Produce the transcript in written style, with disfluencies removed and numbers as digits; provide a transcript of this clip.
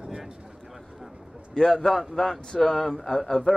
Yeah, that's a very.